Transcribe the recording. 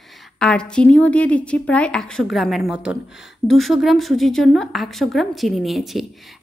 আর চিনিও দিয়ে দিচ্ছি প্রায় 100 গ্রামের মতন। 200 গ্রাম সুজির জন্য 100 গ্রাম চিনি নিয়েছি।